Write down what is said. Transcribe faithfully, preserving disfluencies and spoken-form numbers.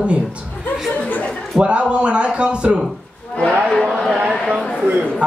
Bonito. What I want when I come through. What I want when I come through.